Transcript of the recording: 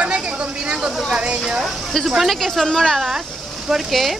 Que combinan con tu cabello. Se supone que son moradas porque